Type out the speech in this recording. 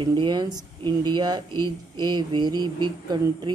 Indians. India is a very big country.